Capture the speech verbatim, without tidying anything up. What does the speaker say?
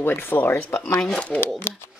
Wood floors, but mine's old.